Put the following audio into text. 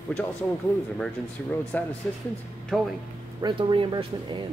which also includes emergency roadside assistance, towing, rental reimbursement, and